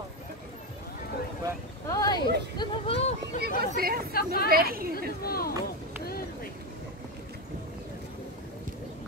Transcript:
Oi, tudo bom? E você? Tudo bem? Tudo bom. Tudo bem.